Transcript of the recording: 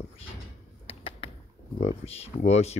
Oui. Bah oui. Bah, c'est